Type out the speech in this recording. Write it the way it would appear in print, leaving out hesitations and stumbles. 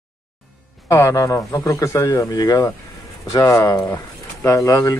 No, no creo que sea mi llegada. O sea, la del